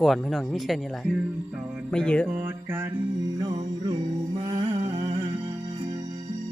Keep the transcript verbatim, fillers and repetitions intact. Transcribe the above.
ก่อนพี่น้องมีแค่นี้แหละ ไม่เยอะ กอดกันน้องรู้มา